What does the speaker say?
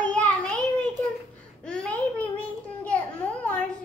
Yeah, maybe we can get more.